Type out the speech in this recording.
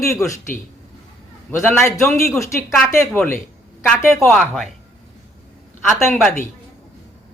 গোষ্ঠী বোঝা নাই? জঙ্গি গোষ্ঠী কাকে বলে, কাকে কোয়া হয়? আতঙ্কবাদী।